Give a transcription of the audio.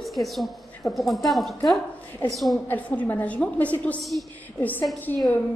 Parce qu'elles sont, enfin pour une part en tout cas, elles font du management, mais c'est aussi celles qui